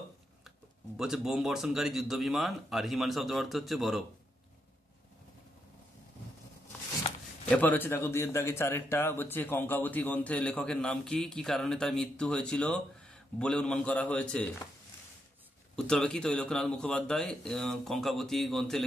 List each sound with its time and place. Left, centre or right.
0.9 s a man's voice: centre
7.4 s a man's voice: centre
15.7 s a man's voice: centre